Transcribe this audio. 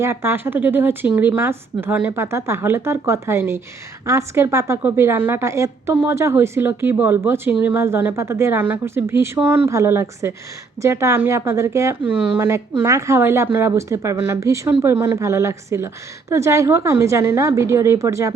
আর তার সাথে যদি হয় চিংড়ি মাছ ধনে পাতা, তাহলে তো আর কথাই নেই। আজকের পাতাকপি রান্নাটা এত মজা হয়েছিল কি বলবো। চিংড়ি মাছ ধনে পাতা দিয়ে রান্না করছি, ভীষণ ভালো লাগছে, যেটা আমি আপনাদেরকে মানে না খাওয়াইলে আপনারা বুঝতে পারবেন না, ভীষণ পরিমাণে ভালো লাগছিল। তো যাই হোক, আমি জানি না ভিডিওর এই পর্যায়ে।